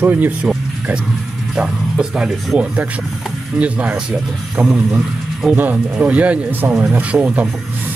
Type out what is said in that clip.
Не все. Так, остались. Вот, так что не знаю, кому но я не самое, на что он там.